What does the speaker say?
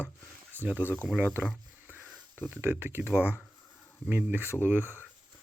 Знята з акумулятора. Тут йде такі два мідних силових.